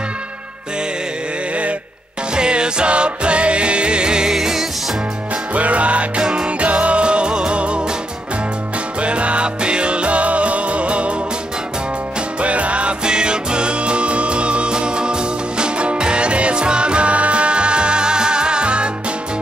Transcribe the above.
There is a place where I can go when I feel low, when I feel blue, and it's my mind.